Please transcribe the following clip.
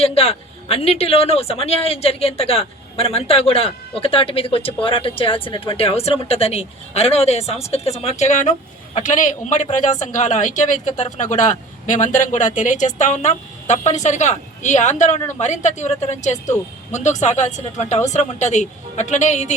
అన్నింటిలోనూ సమన్యాయం జరిగేంతగా మనమంతా కూడా ఒకతాటి మీదకి వచ్చి పోరాటం చేయాల్సినటువంటి అవసరం ఉంటుందని అరుణోదయ సాంస్కృతిక సమాఖ్యగాను అట్లనే ఉమ్మడి ప్రజా సంఘాల ఐక్యవేదిక తరఫున కూడా మేమందరం కూడా తెలియజేస్తా ఉన్నాం. తప్పనిసరిగా ఈ ఆందోళనను మరింత తీవ్రతరం చేస్తూ ముందుకు సాగాల్సినటువంటి అవసరం ఉంటుంది. అట్లనే ఇది.